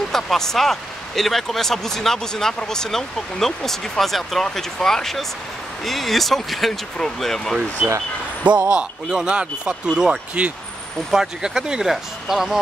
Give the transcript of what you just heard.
Tenta passar, ele vai começar a buzinar, buzinar para você não conseguir fazer a troca de faixas, e isso é um grande problema. Pois é. Bom, ó, o Leonardo faturou aqui um par de... Cadê o ingresso? Tá na mão?